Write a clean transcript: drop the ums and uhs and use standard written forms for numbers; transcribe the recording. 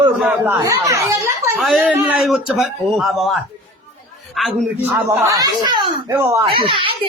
আয় নাই হচ্ছে ভাই। ও বাবা। আগুনের কি? বাবা, এ বাবা।